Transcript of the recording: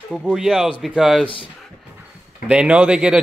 Boo Boo yells because they know they get a